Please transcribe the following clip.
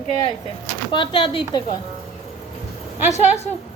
কে আইছে? পচা দিতে কর। আসো আসো।